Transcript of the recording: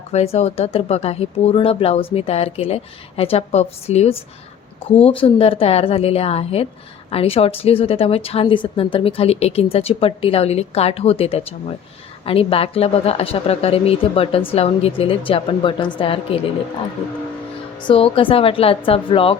दाखवायचं होतं. तर बघा, हे पूर्ण ब्लाऊज मी तयार केलं आहे. ह्याच्या पफ स्लीव्ज खूप सुंदर तयार झालेल्या आहेत आणि शॉर्ट स्लीव्ज होत्या, त्यामुळे छान दिसत. नंतर मी खाली 1 इंचाची पट्टी लावलेली, काठ होते त्याच्यामुळे. आणि बॅकला बघा, अशा प्रकारे मी इथे बटन्स लावून घेतलेले आहेत, जे आपण बटन्स तयार केलेले आहेत. सो कसा वाटला आजचा व्लॉग?